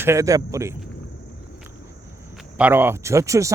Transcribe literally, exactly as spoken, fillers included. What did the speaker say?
최대 뿌리, 바로 저출산.